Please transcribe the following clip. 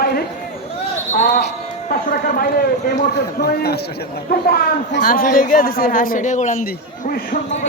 বাইরে, 500 টাকার বাইরে এই মুহূর্তে তুফান। 800 টাকা দিছে, 800 টাকা কোরআন দি। 2-0।